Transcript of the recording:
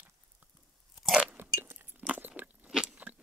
(no speech)